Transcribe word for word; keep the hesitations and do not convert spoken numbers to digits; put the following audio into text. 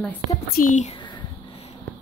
Nice cup of tea.